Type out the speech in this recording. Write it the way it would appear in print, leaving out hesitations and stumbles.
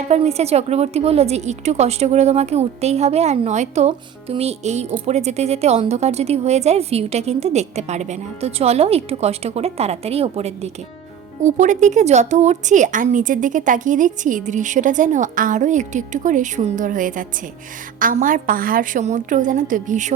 তারপর মিস্টার চক্রবর্তী বলল যে একটু কষ্ট করে তোমাকে উঠতেই হবে, আর নয়তো তুমি এই ওপরে যেতে যেতে অন্ধকার যদি হয়ে যায় ভিউটা কিন্তু দেখতে পারবে না। তো চলো একটু কষ্ট করে তাড়াতাড়ি ওপরের দিকে। উপরের দিকে যত উঠছি আর নিচের দিকে তাকিয়ে দেখছি দৃশ্যটা যেন আরও একটু একটু করে সুন্দর হয়ে যাচ্ছে। আমার পাহাড় সমুদ্র যেন তো ভীষণ।